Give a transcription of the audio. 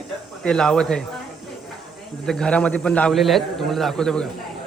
ते लावत आहे. ते घरामध्ये पण लावलेले आहेत, तुम्हाला दाखवतो बघा.